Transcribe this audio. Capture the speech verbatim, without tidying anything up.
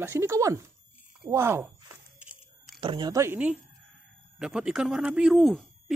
Sini kawan. Wow. Ternyata ini dapat ikan warna biru.